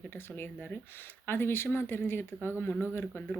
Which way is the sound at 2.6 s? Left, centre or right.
Left.